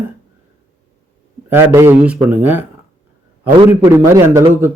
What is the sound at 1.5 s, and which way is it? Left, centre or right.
A man's voice, centre.